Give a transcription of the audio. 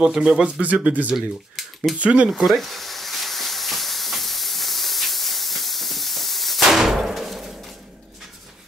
Warte mal, was passiert mit dieser Leo? Muss zünden, korrekt?